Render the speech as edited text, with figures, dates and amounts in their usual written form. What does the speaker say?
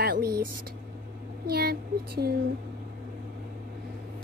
At least. Yeah, me too.